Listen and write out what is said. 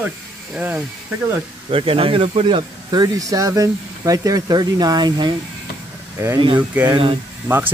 Yeah. Take a look. I'm Where can I? Gonna put it up. 37, right there, 39. Hang And you can maximize.